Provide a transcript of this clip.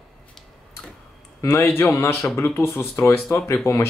Найдем наше Bluetooth устройство при помощи